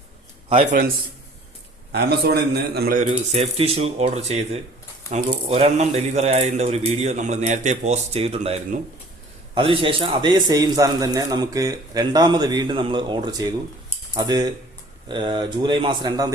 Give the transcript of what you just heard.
Hi friends, ആമസോണിൽ നിന്ന് നമ്മൾ ഒരു safety shoe order ചെയ്ത് നമുക്ക് ഒരെണ്ണം ഡെലിവറി ആയതിന്റെ ഒരു വീഡിയോ നമ്മൾ നേരത്തെ പോസ്റ്റ് ചെയ്തിട്ടുണ്ടായിരുന്നു. അതിനുശേഷം അതേ സെയിം സാധനം തന്നെ നമുക്ക് രണ്ടാമത് വീണ്ടും നമ്മൾ ഓർഡർ ചെയ്തു. അത് ജൂലൈ മാസം 2-ാം.